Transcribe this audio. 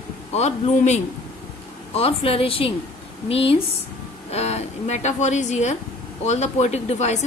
Or blooming or flourishing means metaphor is here. All the poetic devices.